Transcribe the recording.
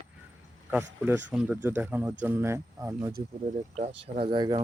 কাশফুলের সৌন্দর্য দেখানোর জন্য। আর নজিপুরের একটা সেরা জায়গা।